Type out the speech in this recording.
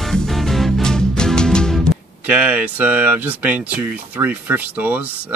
Okay, so I've just been to 3 thrift stores.